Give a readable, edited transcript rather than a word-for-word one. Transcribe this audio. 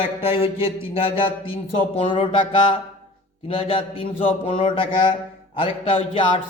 একটাই হচ্ছে 3315 টাকা, 3315 টাকা। আরেকটা হচ্ছে 8।